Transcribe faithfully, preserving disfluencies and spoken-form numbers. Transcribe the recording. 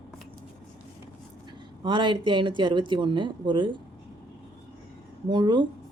ஆறாயிரத்தி ஐநூற்றி அறுபத்தி ஒன்று ஒரு முழு.